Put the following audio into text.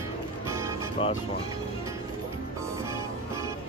Last one.